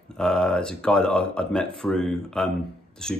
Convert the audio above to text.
It's a guy that I'd met through the Super.